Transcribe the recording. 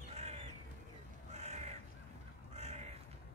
(no speech)